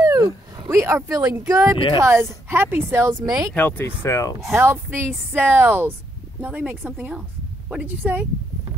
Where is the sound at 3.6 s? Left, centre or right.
Left.